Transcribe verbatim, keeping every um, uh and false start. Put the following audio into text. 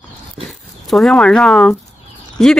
昨天晚上一。